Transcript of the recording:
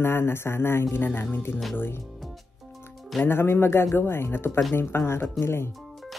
Na sana hindi na namin tinuloy. Wala na kami magagawa eh. Natupad na yung pangarap nila eh.